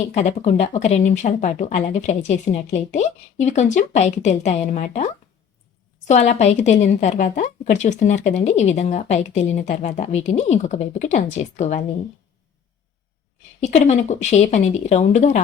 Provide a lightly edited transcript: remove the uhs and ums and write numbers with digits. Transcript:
కదపకుండా ఒక 2 నిమిషాల పాటు అలాగే ఫ్రై చేసినట్లయితే ఇవి కొంచెం పైకి తేలుతాయి అన్నమాట. సో అలా పైకి తేలిన తర్వాత ఇక్కడ చూస్తున్నారు కదండి, ఈ విధంగా పైకి తేలిన తర్వాత వీటిని ఇంకొక వైపుకి టర్న్ చేసుకోవాలి. ఇక్కడ మనకు షేప్ అనేది రౌండ్గా